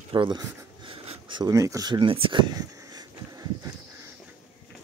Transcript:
Правда, Соломії Крушельницької.